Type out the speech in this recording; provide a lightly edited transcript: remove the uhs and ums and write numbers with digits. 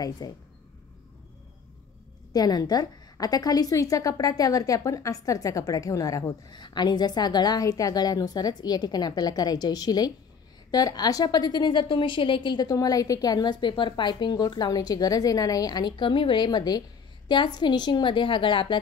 करायचं आहे. त्यानंतर आता खाली सुईचा कपडा, त्यावरती आपण अस्तरचा कपडा ठेवणार आहोत आणि जसा गळा आहे त्या गळ्यानुसारच या ठिकाणी आपल्याला करायची आहे शिलाई. तर अशा पद्धतीने जर तुम्ही शिलाई केली तर तुम्हाला इथे canvas paper piping गोट लावण्याची गरज येणार नाही आणि कमी वेळेमध्ये त्याच फिनिशिंगमध्ये हा गळा आपला.